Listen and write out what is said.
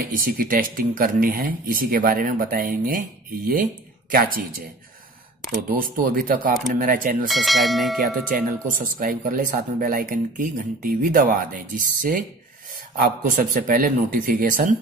इसी की टेस्टिंग करनी है, इसी के बारे में बताएंगे ये क्या चीज है। तो दोस्तों, अभी तक आपने मेरा चैनल सब्सक्राइब नहीं किया तो चैनल को सब्सक्राइब कर ले, साथ में बेल आइकन की घंटी भी दबा दें, जिससे आपको सबसे पहले नोटिफिकेशन।